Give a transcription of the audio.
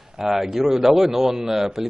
Герой удалой, но он